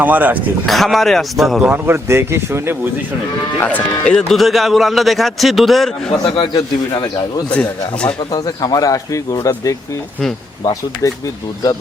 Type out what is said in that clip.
খামারে আসতে হবে। খামারে আসতে হবে। দোকান করে দেখি শুনে বুঝি শুনে নিবি, ঠিক আছে? আচ্ছা, এই যে দুধের গায়ে উলানটা দেখাচ্ছি, দুধের কথা কয় কেউ দিবি না গায়ে, বুঝতে কাকা? আমার কথা হচ্ছে খামারে আসবি, গরুটা দেখবি, বাছুর দেখবি, দুধটা।